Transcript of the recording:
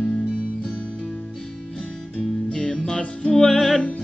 Ni mas fuen.